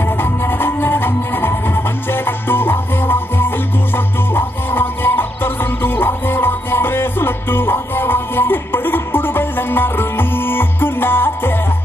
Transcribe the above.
పంచే కట్టు, silk shirt, అత్తరు సంతు, బ్రేసులట్టు, ఇప్పటికిప్పుడు బళ్ళన్నారు నీకు నాకే.